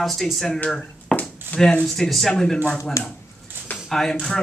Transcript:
State Senator, then State Assemblyman Mark Leno. I am currently